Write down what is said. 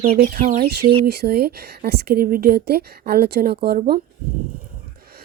কীভাবে খাওয়াই সেই বিষয়ে আজকের ভিডিওতে আলোচনা করব।